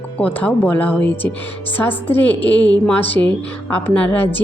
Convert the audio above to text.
কথাও বলা হয়েছে। শাস্ত্রে এই মাসে আপনারা যে